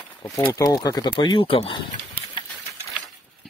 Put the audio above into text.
По поводу того, как это по вилкам.